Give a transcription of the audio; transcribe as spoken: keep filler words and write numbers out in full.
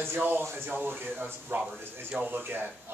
As y'all, as y'all look at, as Robert, as, as y'all look at.